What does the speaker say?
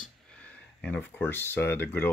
And of course, the good